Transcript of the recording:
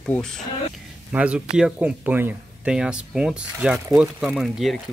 Poço. Mas o que acompanha tem as pontas de acordo com a mangueira que